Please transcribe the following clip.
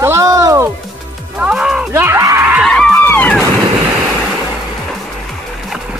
Chalo.